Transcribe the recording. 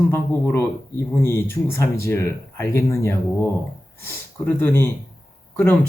방법으로 이분이 중국 사람인지를 알겠느냐고 그러더니 그럼.